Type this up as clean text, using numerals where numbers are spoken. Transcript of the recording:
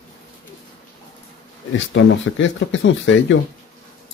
Esto no sé qué es, creo que es un sello.